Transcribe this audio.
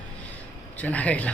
ಚೆನ್ನಾಗಿಲ್ಲ.